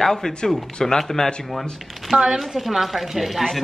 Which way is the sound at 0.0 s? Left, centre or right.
Centre.